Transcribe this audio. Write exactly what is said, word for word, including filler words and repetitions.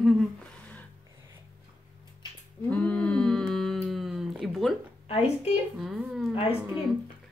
Mm. E bun? Ice cream? Mm. Ice cream.